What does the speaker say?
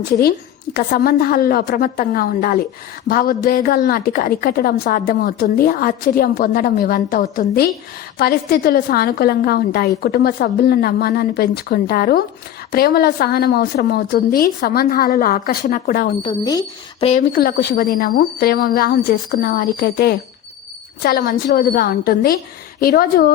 మంచిది. ఇక సంబంధాలలో అప్రమత్తంగా ఉండాలి. భావోద్వేగాలను అరికట్టడం సాధ్యమవుతుంది. ఆశ్చర్యం పొందడం ఇవంతవుతుంది. పరిస్థితులు సానుకూలంగా ఉంటాయి. కుటుంబ సభ్యులను నమ్మానాన్ని పెంచుకుంటారు. ప్రేమలో సహనం అవసరమవుతుంది. సంబంధాలలో ఆకర్షణ కూడా ఉంటుంది. ప్రేమికులకు శుభదినము. ప్రేమ వివాహం చేసుకున్న వారికైతే చాలా మంచి రోజుగా ఉంటుంది. ఈరోజు.